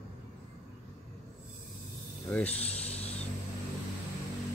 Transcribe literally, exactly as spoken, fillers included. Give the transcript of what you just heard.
Wis.